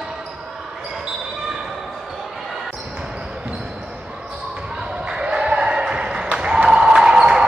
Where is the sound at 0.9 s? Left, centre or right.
Centre.